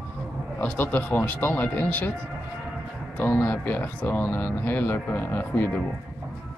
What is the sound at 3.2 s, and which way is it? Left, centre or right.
Speech, left.